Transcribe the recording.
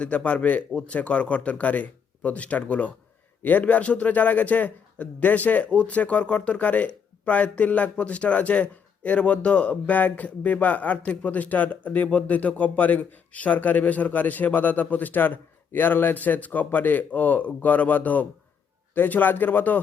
দিতে পারবে উৎসে কর কর্তনকারী প্রতিষ্ঠানগুলো। এনবিআর সূত্রে জানা গেছে, দেশে উৎসে কর কর্তনকারী প্রায় 3 লাখ প্রতিষ্ঠান আছে। এর মধ্যে ব্যাংক, বিমা, আর্থিক প্রতিষ্ঠান, নিবন্ধিত কোম্পানি, সরকারি বেসরকারি সেবাদাতা প্রতিষ্ঠান, এয়ারলাইন্স কোম্পানি ও গণমাধ্যম। তো এই ছিল আজকের মতো।